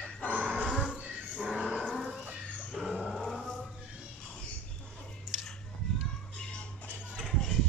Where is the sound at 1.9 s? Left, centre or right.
Centre.